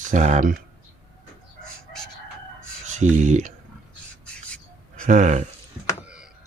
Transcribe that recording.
3 4 5